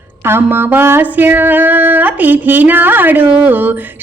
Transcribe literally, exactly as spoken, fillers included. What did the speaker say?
అమావాస్య తిథి నాడు.